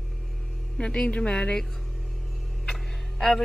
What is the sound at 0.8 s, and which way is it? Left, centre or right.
Speech, centre.